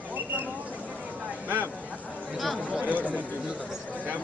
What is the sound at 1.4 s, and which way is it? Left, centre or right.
Vehicle, right.